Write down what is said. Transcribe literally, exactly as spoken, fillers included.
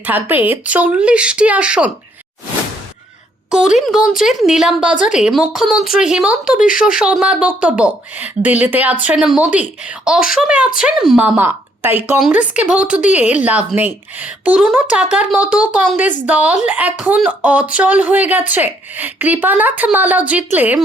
থাকবে চল্লিশটি আসন। করিমগঞ্জের নিলামবাজারে মুখ্যমন্ত্রী হিমন্ত বিশ্ব শর্মার বক্তব্য, দিল্লিতে আছেন মোদি, অসমে আছেন মামা, তাই কংগ্রেসকে ভোট দিয়ে লাভ নেই। পুরনো টাকার মতো কংগ্রেস দল এখন অচল হয়ে গেছে। কৃপানাথ মালা জিতলে।